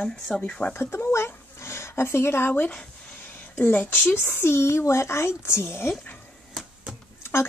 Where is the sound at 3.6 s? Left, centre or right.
Left.